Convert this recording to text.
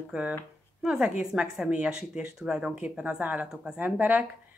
Az egész megszemélyesítés tulajdonképpen az állatok, az emberek.